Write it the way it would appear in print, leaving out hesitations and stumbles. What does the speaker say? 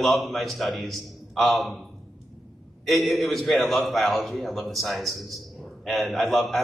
Loved my studies. It was great. I loved biology. I loved the sciences. And I